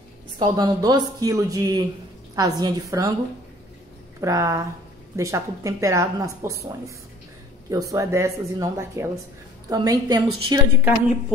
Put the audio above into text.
Escaldando 2 quilos de asinha de frango pra deixar tudo temperado nas porções. Eu sou é dessas e não daquelas. Também temos tira de carne de porco.